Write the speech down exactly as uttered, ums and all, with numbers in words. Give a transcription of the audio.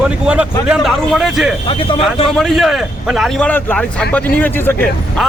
કુંવરમાં ખુલ્લેઆમ દારૂ મળે છે, ગાંજો મળી જાય, પણ લારીવાળા લારી શાકભાજી નહીં વેચી શકે. આ.